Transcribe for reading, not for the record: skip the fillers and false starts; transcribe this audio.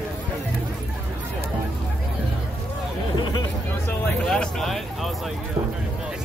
So like last night, I was like, yo, I'm trying to fall.